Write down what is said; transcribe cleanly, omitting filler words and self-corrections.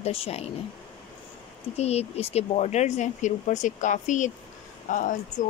Shine है, ठीक है। ये इसके बॉर्डर्स हैं, फिर ऊपर से काफ़ी ये जो।